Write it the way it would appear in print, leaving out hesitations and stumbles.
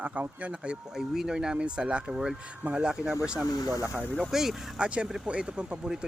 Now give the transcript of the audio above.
Account nyo na kayo po ay winner namin sa Lucky World, mga lucky numbers namin ni Lola Carmen. Okay, at syempre po ito pong paborito.